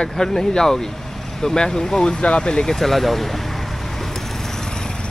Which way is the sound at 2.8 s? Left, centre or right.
Centre.